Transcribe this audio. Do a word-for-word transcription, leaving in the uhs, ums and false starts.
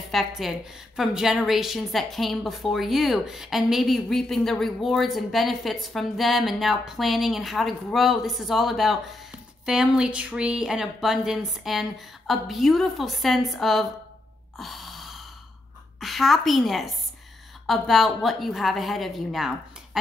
Affected from generations that came before you, and maybe reaping the rewards and benefits from them, and now planning and how to grow. This is all about family tree and abundance and a beautiful sense of oh, happiness about what you have ahead of you now.